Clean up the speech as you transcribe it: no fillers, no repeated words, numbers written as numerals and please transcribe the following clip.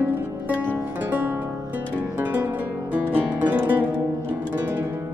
(no speech)